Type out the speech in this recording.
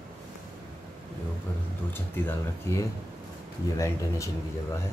ये ऊपर दो छत्ती डाल रखी है, ये वेंटिलेशन की जगह है।